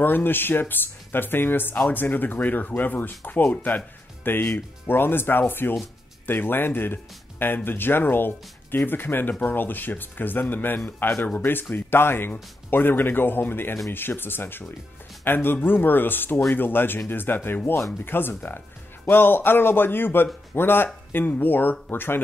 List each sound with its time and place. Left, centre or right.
0.0 s speech: left
11.7 s speech: left